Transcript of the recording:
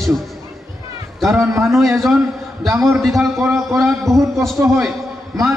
কাৰণ মানুহ এজন ডাঙৰ দীঘল কৰাত বহুত কষ্ট হয়। মা।